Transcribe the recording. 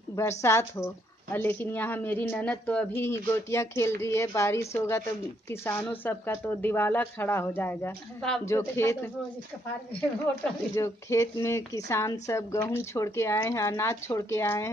बरसात हो। और लेकिन यहाँ मेरी ननद तो अभी ही गोटियाँ खेल रही है। बारिश होगा तो किसानों सबका तो दिवाला खड़ा हो जाएगा। जो खेत में किसान सब गेहूं छोड़ के आए हैं, अनाज छोड़ के आए हैं।